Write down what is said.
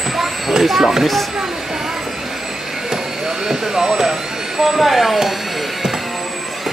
Det är slammis. Jag vill inte vara där. Kom med oss nu.